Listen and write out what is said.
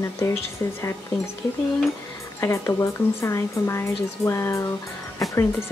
Up there, she says Happy Thanksgiving. I got the welcome sign from Meijer as well. I printed this